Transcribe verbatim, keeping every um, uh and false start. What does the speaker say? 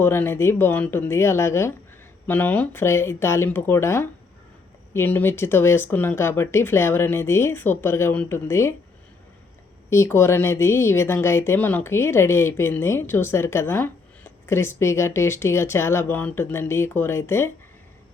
కూర అనేది బాగుంటుంది. అలాగా మనం ఫ్రై తాలింపు కూడా ఎండుమిర్చితో వేసుకున్నాం కాబట్టి ఫ్లేవర్ అనేది సూపర్గా ఉంటుంది. ఈ కూర అనేది ఈ విధంగా అయితే మనకి రెడీ అయిపోయింది. చూసారు కదా, క్రిస్పీగా టేస్టీగా చాలా బాగుంటుందండి ఈ కూర అయితే.